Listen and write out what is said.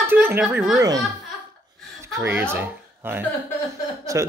Doing in every room. It's crazy. Hi. So